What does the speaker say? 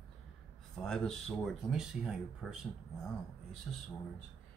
Five of Swords. Let me see how your person... Wow, Ace of Swords.